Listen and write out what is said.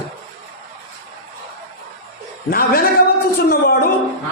నా వెనక వచ్చుచున్నవాడు.